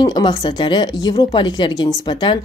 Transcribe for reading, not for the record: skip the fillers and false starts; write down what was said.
Maqsadlari yevropaliklarga nisbatan.